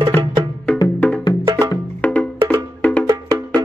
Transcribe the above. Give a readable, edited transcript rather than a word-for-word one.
(no speech)